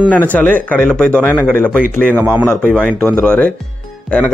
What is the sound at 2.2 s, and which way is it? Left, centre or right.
Speech, right.